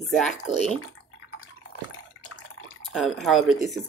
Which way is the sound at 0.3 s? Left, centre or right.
Left.